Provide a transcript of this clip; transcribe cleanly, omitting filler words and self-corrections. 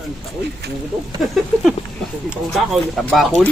Uy, ito. Tambakol. Tambakol.